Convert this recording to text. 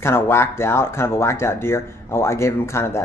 Kind of whacked out, kind of a whacked out deer. I gave him kind of that.